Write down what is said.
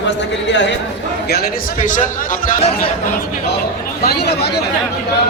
व्यवस्था केलेली आहे. गॅलरी स्पेशल आपल्या.